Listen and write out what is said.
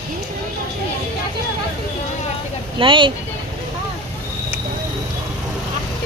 नाही.